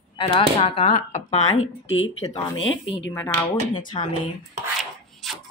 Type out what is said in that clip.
အဲ့တော့ဒါကအပိုင်း1ဖြစ်သွားမယ်။ပြီးရင်ဒီမှာဒါကိုညှက်ချမယ်။